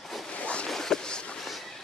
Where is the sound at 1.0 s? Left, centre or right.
Left.